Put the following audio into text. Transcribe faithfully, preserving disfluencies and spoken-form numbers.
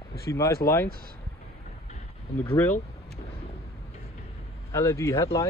You see nice lines on the grill, L E D headlight.